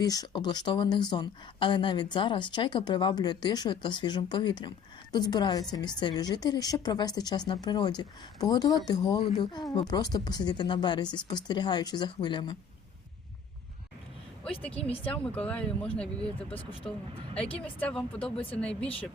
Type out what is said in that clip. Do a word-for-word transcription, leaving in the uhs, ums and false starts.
Більш облаштованих зон, але навіть зараз Чайка приваблює тишею та свіжим повітрям. Тут збираються місцеві жителі, щоб провести час на природі, погодувати голубів або просто посидіти на березі, спостерігаючи за хвилями. Ось такі місця в Миколаєві можна відвідати безкоштовно. А які місця вам подобаються найбільше?